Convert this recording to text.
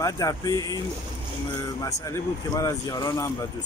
بعد در پی این مسئله بود که من از یارانم و.